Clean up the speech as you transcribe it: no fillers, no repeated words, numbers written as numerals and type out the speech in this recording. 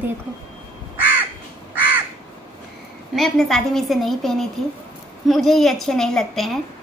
देखो, मैं अपने शादी में इसे नहीं पहनी थी, मुझे ये अच्छे नहीं लगते हैं।